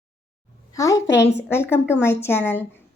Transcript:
Hi friends, welcome to my channel.